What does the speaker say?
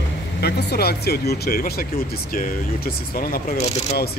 Kakva su reakcije od juče? Imaš neke utiske? Juče si stvarno napravila ovde haos.